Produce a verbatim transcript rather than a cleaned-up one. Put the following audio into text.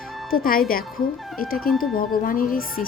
তো তাই দেখো, এটা কিন্তু ভগবানেরই।